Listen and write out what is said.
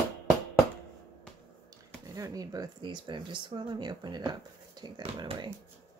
I don't need both of these, but I'm just, well, let me open it up. Take that one away.